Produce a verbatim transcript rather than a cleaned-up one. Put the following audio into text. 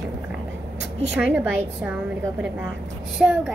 Grab it. He's trying to bite, so I'm gonna go put it back. So guys.